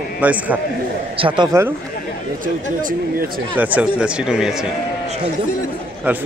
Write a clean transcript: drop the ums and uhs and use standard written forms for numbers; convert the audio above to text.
الله يسخر. شحال عطاو في هادو؟ 33 و200. 33 و200. شحال ده؟